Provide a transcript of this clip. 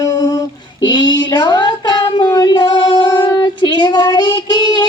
ఈ లోకములో చివరికి.